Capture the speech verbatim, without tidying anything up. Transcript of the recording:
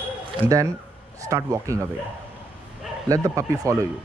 And then start walking away. Let the puppy follow you.